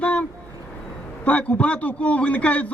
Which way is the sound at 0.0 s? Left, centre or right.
Centre.